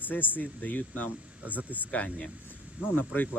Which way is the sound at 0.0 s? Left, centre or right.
Left.